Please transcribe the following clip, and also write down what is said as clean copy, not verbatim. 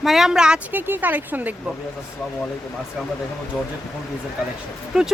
ভাই, আমরা আজকে কি কালেকশন দেখব? আসসালামু আলাইকুম। আজকে আমরা দেখাবো জর্জেট ফোর পিসের কালেকশন। প্রচুর।